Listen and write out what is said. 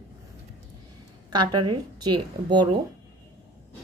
কাটারের যে বড়।